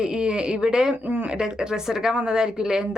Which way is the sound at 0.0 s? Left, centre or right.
Right.